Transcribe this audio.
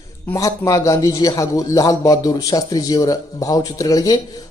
ಮಹಾತ್ಮ ಗಾಂಧೀಜಿ ಹಾಗೂ ಲಾಲ್ ಬಹದ್ದೂರ್ ಶಾಸ್ತ್ರೀಜಿಯವರ ಭಾವಚಿತ್ರಗಳಿಗೆ.